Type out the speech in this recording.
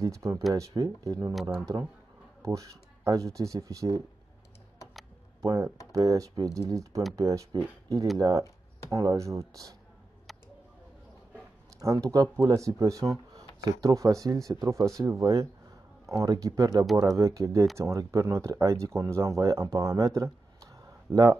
Delete.php et nous nous rentrons pour ajouter ce fichier .php, delete.php. Il est là, on l'ajoute. En tout cas, pour la suppression, c'est trop facile, c'est trop facile, vous voyez. On récupère d'abord avec get, on récupère notre ID qu'on nous a envoyé en paramètre. Là,